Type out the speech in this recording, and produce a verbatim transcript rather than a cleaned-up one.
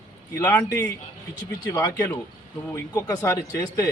ఇలాంటి పిచ్చి పిచ్చి వ్యాఖ్యలు నువ్వు ఇంకొకసారి చేస్తే.